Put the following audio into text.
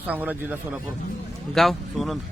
सांगोला, जिल्हा सोलापूर. गाव? सोनंद.